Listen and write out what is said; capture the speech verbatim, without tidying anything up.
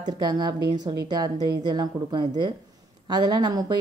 இருக்காங்க அப்படின்னு சொல்லிட்டு அந்த இதெல்லாம் கொடுக்கும் இது. அதெல்லாம் நம்ம போய்.